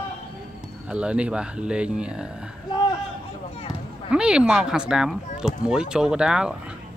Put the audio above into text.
ឥឡូវនេះបាទលេងនេះមកខាងស្ដាំទប់មួយចូលកដាល។